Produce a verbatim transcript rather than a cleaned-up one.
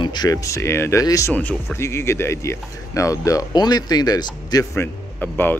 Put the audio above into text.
Trips and uh, so on and so forth. You, you get the idea. Now, the only thing that is different about